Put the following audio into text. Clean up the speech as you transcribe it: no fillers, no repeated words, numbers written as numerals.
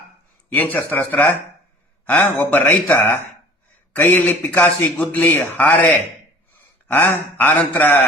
ಏನ್ ಶಸ್ತ್ರಾಸ್ತ್ರ? ಒಬ್ಬ ರೈತ ಕೈಯಲ್ಲಿ ಪಿಕಾಸಿ, ಗುದ್ಲಿ, ಹಾರೆ, ಆನಂತರ.